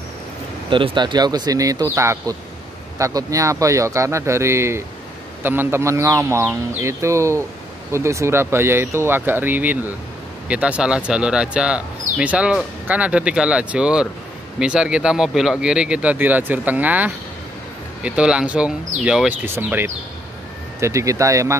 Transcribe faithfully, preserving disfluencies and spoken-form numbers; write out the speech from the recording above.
Terus tadi aku kesini itu takut. Takutnya apa ya? Karena dari teman-teman ngomong itu untuk Surabaya itu agak riwin. Kita salah jalur aja. Misal kan ada tiga lajur. Misal kita mau belok kiri, kita di lajur tengah, itu langsung ya wes disemprit. Jadi kita emang.